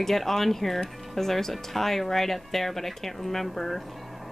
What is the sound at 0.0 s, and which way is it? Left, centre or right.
Speech, centre.